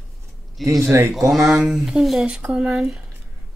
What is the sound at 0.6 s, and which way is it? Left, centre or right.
Speech, right.